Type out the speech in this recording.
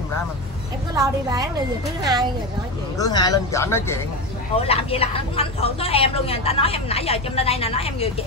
Em cứ lo đi bán đi, giờ thứ hai rồi nói chuyện. Thứ hai lên chợ nói chuyện. Ủa làm gì là cũng ảnh hưởng tới em luôn nha. Người ta nói em nãy giờ trong lên đây là nói em nhiều chuyện.